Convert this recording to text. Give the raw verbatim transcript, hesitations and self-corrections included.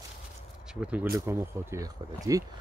اش بغيت نقول لكم اخوتي اخواتي.